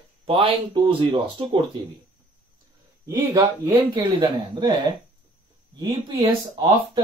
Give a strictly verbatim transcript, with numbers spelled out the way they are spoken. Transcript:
Point two zero ಅಷ್ಟು ಕೊಡ್ತೀವಿ. ಈಗ ಏನ್ ಕೇಳಿದಾನೆ ಅಂದ್ರೆ E P S after.